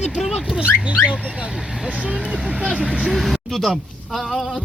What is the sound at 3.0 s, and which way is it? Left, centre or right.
A man's voice, centre.